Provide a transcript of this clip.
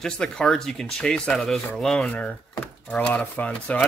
Just the cards you can chase out of those alone are a lot of fun. So I